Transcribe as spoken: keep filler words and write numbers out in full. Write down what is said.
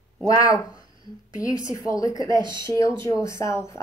Wow, beautiful. Look at this. Shield yourself.